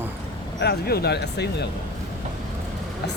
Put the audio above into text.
အဲ့ဒါဒီပြုတ်လာတဲ့အစိမ်းကိုရောက်သွား။